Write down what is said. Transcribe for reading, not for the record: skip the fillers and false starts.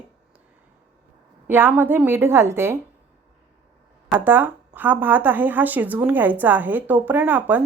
यामध्ये मीठ घालते. आता हा भात आहे हा शिजवून घ्यायचा आहे. तोपर्यंत आपण